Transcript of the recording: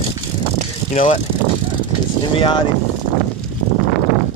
You know what? In reality,